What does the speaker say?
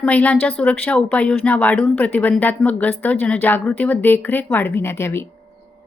महिलांच्या सुरक्षा उपाययोजना वाढवून प्रतिबंधात्मक गस्त, जनजागृती व देखरेख वाढविण्यात यावी.